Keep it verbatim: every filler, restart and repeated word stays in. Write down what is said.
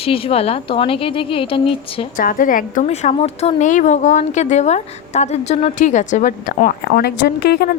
শীষবালা, তো অনেকেই দেখি এটা নিচ্ছে। যাদের একদমই সামর্থ্য নেই ভগবানকে দেওয়ার, তাদের জন্য ঠিক আছে, বাট অনেকজনকে এখানে।